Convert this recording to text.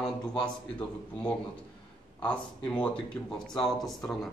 До вас и да ви помогнат. Аз и моят екип в цялата страна.